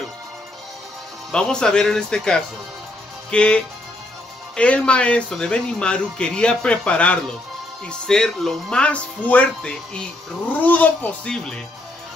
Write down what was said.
Vamos a ver en este caso que el maestro de Benimaru quería prepararlo y ser lo más fuerte y rudo posible.